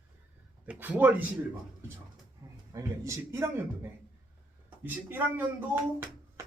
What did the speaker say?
네, 9월 20일 반. 그렇죠. 아니, 21학년도네. 21학년도.